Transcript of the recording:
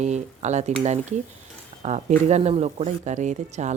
అలా తినడానికి పెరుగన్నంలో కూడా ఈ కర్రీ అయితే చాలా.